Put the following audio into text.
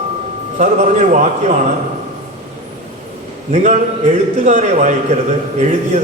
Sir പറഞ്ഞൊരു വാക്യമാണ്, നിങ്ങൾ എഴുത്തുകാരെ വായിക്കരുത്, എഴുതിയത്.